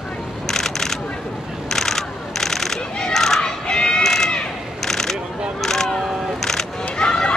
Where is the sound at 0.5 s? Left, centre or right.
Centre.